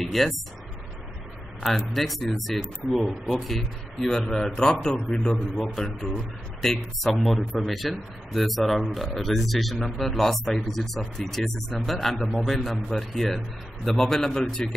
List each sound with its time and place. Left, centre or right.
0.0 s speech: centre
1.6 s a man's voice: centre
5.6 s a man's voice: centre